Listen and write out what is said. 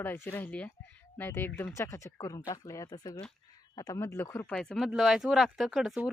पडायची राहिली आहे, नाही तर एकदम चकाचक करून टाकलंय आता सगळं. आता मधलं खुरपायचं, मधलं व्हायचं उरागतं कडचं.